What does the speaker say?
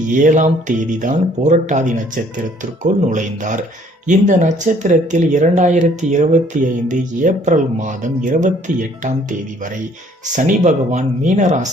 7ஆம் தேதி தான் பூரட்டாதி நட்சத்திரத்திற்குள் நுழைந்தார். இந்த நட்சத்திரத்தில் 2025 ஏப்ரல் மாதம் 28ஆம் தேதி வரை சனி பகவான் மீனராசி.